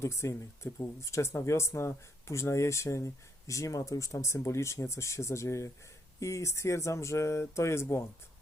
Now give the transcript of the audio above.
Produkcyjnych, typu wczesna wiosna, późna jesień, zima, to już tam symbolicznie coś się zadzieje. I stwierdzam, że to jest błąd.